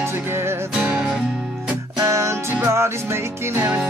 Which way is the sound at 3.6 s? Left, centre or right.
Right.